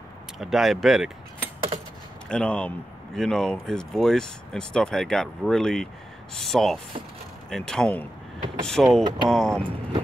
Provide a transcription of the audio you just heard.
A diabetic. And you know, his voice and stuff had got really soft and tone. So